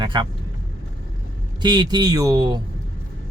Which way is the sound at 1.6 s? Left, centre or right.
Centre.